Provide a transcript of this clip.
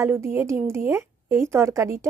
আলু দিয়ে ডিম দিয়ে এই তরকারিটা।